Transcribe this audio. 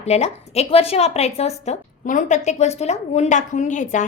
आपल्याला एक वर्ष वापरायचं असतं, म्हणून प्रत्येक वस्तूला ऊन दाखवून घ्यायचं आहे.